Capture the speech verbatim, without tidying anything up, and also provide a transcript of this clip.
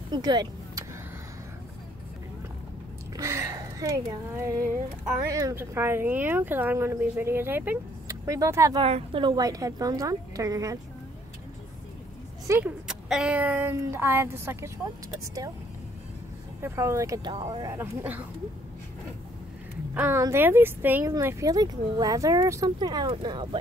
Good. Hey guys, I am surprising you because I'm going to be videotaping. We both have our little white headphones on. Turn your head. See? And I have the suckish ones, but still. They're probably like a dollar, I don't know. Um, they have these things and I feel like leather or something. I don't know, but